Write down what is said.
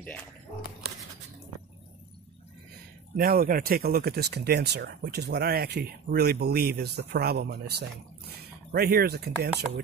Down. Now we're going to take a look at this condenser, which is what I actually really believe is the problem on this thing. Right here is a condenser, which